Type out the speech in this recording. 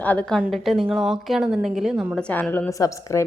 അത് കണ്ടിട്ട് നിങ്ങൾ ഓക്കെ ആണെന്നുണ്ടെങ്കിൽ നമ്മുടെ ചാനലൊന്ന് സബ്സ്ക്രൈബ്.